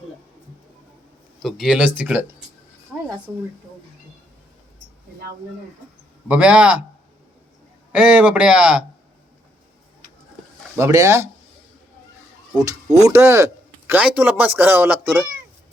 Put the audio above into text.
तो गेलच तिकडं. काय असं उलट उलट लावलं नाही का? बब्या, ए बबड्या, बबड्या, उठ उठ. काय तुला मस करावं लागतो रे?